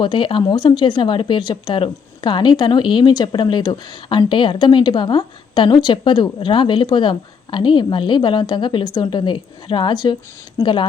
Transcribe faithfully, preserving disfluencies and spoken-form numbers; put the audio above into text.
పోతే ఆ మోసం చేసిన వాడి పేరు చెప్తారు. కానీ తను ఏమీ చెప్పడం లేదు. అంటే అర్థం ఏంటి బావా? తను చెప్పదు, రా వెళ్ళిపోదాం అని మళ్ళీ బలవంతంగా పిలుస్తూ ఉంటుంది. రాజు ఇంకా.